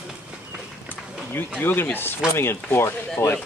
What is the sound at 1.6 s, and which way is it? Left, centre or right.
Speech, left.